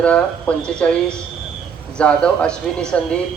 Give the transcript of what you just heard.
45, Jadhav Ashwini Sandeep.